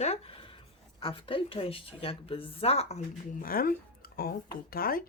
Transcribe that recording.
A w tej części jakby za albumem, o tutaj,